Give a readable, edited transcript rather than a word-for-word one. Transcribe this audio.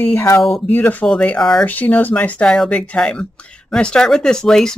See how beautiful they are. She knows my style big time. I'm going to start with this lace